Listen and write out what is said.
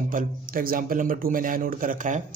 तो example number 2 मैंने यहाँ नोट कर रखा है।